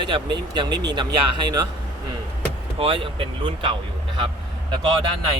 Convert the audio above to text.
จะไม่ยังไม่มีน้ำยาให้เนาะ เพราะว่ายังเป็นรุ่นเก่าอยู่นะครับ แล้วก็ด้านใน